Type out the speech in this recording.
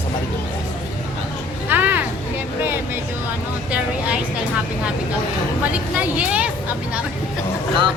Sa Marikina. Ah, siyempre, medyo ano, teary eyes dahil happy-happy kami. Bumalik na, yes! Sabi namin.